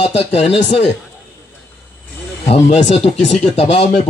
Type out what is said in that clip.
तक कहने से हम वैसे तो किसी के दबाव में।